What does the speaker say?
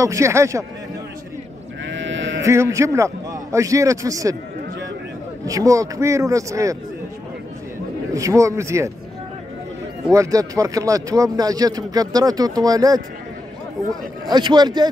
شي حاجة فيهم جملة. اش دايرت في السن؟ جموع كبير ولا صغير؟ جموع مزيان. والدات تبارك الله توام نعجات مقدرات وطوالات. اش والدات؟